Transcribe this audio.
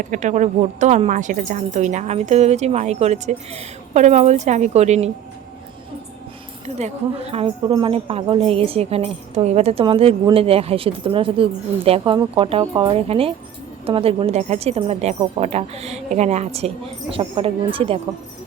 একটা করে ভরতো, আর মা সেটা জানতোই না। আমি তো ভেবেছি মাই করেছে, পরে মা বলছে আমি করিনি। তো দেখো আমি পুরো মানে পাগল হয়ে গেছি এখানে। তো এবারে তোমাদের গুনে দেখাই, শুধু তোমরা শুধু দেখো আমি কটা কভার এখানে তোমাদের গুনে দেখাচ্ছি, তোমরা দেখো কটা এখানে আছে, সব কটা গুনছি দেখো।